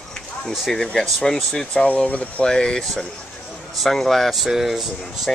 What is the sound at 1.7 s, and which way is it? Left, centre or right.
Speech, left.